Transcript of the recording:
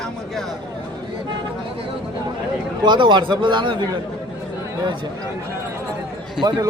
तू आता व्हॉट्सअपला जाणार तिकडे यायच्या. पण.